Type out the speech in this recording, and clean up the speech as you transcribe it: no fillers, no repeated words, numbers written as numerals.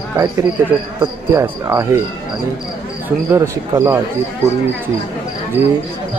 काहीतरी त्याच्यात तथ्य आहे आणि सुंदर अशी कला जी पूर्वीची जी.